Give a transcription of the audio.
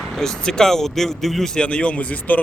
Тобто цікаво, дивлюся я на йому зі сторони.